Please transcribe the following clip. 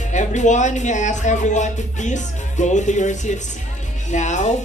Everyone, may I ask everyone to please go to your seats now.